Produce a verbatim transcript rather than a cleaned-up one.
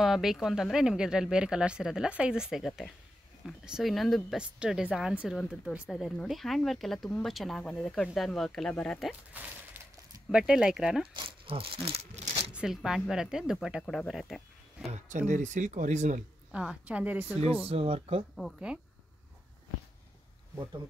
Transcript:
ಬೇಕು ಅಂತಂದರೆ ನಿಮಗೆ ಇದರಲ್ಲಿ ಬೇರೆ ಕಲರ್ಸ್ ಇರೋದಿಲ್ಲ, ಸೈಜಸ್ ಸಿಗುತ್ತೆ. ಸೊ ಇನ್ನೊಂದು ಬೆಸ್ಟ್ ಡಿಸೈನ್ಸ್ ಇರುವಂಥದ್ದು ತೋರಿಸ್ತಾ ಇದ್ದಾರೆ ನೋಡಿ. ಹ್ಯಾಂಡ್ ವರ್ಕ್ ಎಲ್ಲ ತುಂಬ ಚೆನ್ನಾಗಿ ಬಂದಿದೆ, ಕಟ್ದಾನ್ ವರ್ಕ್ ಎಲ್ಲ ಬರತ್ತೆ. ಬಟ್ಟೆ ಲೈಕ್ರಾನ? ಹಾಂ. ಸಿಲ್ಕ್ ಪ್ಯಾಂಟ್ ಬರುತ್ತೆ, ದುಪ್ಪಟ್ಟ ಕೂಡ ಬರುತ್ತೆ. Chanderi silk original. ಹಾಂ, Chanderi silk. Sleeves work. Okay. Bottom.